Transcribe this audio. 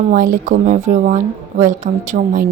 Alaikum everyone, welcome to my